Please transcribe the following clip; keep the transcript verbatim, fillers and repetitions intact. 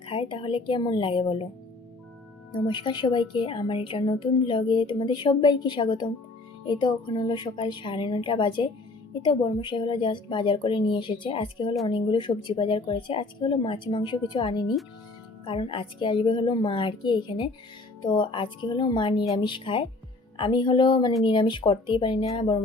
খায় তাহলে কেমন লাগে বলো? নমস্কার সবাইকে, আমার এটা নতুন ব্লগে তোমাদের সবাইকে স্বাগতম। এই তো এখন হলো সকাল সাড়ে নটা বাজে। এই তো বর্মশাই হলো জাস্ট বাজার করে নিয়ে এসেছে। আজকে হলো অনেকগুলো সবজি বাজার করেছে। আজকে হলো মাছ মাংস কিছু আনেনি, কারণ আজকে আসবে হলো মা আর কি এখানে। তো আজকে হলো মা নিরামিষ খায়, আমি হলো মানে নিরামিষ করতেই পারি না। বর্ম।